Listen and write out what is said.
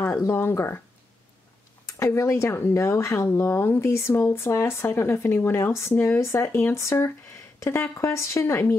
longer. I really don't know how long these molds last. I don't know if anyone else knows that answer to that question.